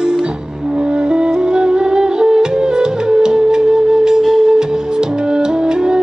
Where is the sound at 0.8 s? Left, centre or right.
Right.